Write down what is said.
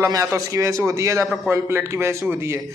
या तो उसकी वजह से होती है या फिर कॉइल प्लेट की वजह से होती है।